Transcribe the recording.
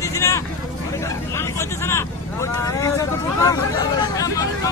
না।